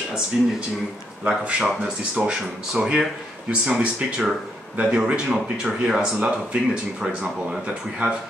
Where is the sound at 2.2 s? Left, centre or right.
Centre.